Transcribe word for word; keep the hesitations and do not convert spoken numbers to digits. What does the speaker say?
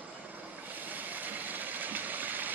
(no speech)